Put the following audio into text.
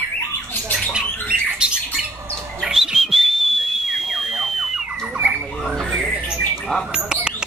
Đó.